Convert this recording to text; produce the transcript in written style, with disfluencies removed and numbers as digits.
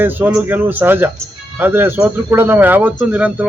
ಸೋಲು ಗೆಲುವು ಸಹಜ. ಆದರೆ ಸೋತರು ಕೂಡ ನಾವು ಯಾವತ್ತೂ ನಿರಂತರ.